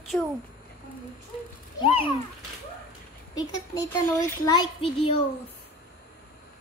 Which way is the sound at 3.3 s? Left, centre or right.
Centre.